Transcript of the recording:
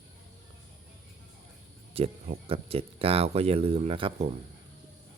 76 กับ 79 ก็อย่าลืมนะครับผม